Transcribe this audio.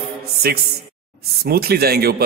6, smoothly जाएंगे ऊपर।